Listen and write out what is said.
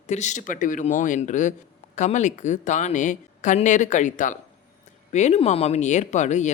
திருஷ்டிப்பட்டு விடுமோ என்று கமலிக்கு தானே கண்ணேறு கழித்தாள். வேணுமாமாவின் ஏற்பாடு.